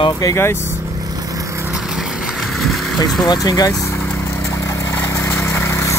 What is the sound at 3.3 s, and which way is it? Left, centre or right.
Speech, left.